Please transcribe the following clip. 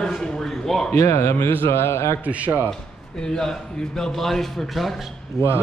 Where you walk. Yeah, I mean, this is an active shop. You build bodies for trucks. Wow.